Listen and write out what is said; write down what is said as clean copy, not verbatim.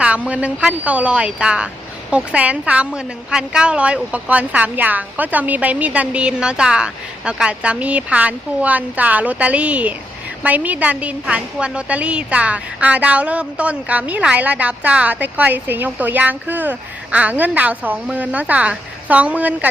631,900จ้า631,900 อุปกรณ์ 3 อย่าง ก็จะมีใบมีดดันดินเนาะจ้าแล้วก็จะมีผานพรวนจ้าโรตารี่ ใบมีดดันดินผานพรวนโรตารี่จ้าดาวเริ่มต้นก็มีหลายระดับจ้าแต่ก้อยสิยกตัวอย่างคือเงินดาว20,000เนาะจ้า20,000ก็